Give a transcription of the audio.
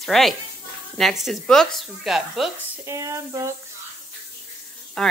That's right. Next is books. We've got books and books. All